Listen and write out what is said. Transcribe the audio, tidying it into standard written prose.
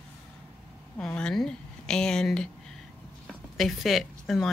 On, and they fit in